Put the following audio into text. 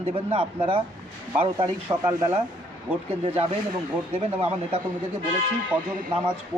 দেবেন না। আপনারা 12 তারিখ সকালবেলা ভোট কেন্দ্রে যাবেন এবং ভোট দেবেন। এবং আমার নেতাকর্মীদেরকে বলেছি ফজর নামাজ।